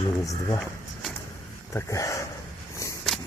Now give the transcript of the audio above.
Мінус 2. Таке.